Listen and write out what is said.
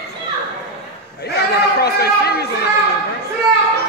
Hey, you gotta run a cross-face series on that dude, bro.